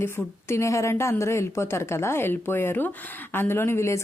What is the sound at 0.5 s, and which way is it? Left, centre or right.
Speech, left.